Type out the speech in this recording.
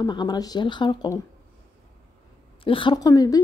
مع مرج ديال الخرقوم. الخرقوم البلدي.